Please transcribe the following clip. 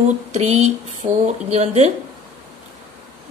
3 4, இங்கே வந்து.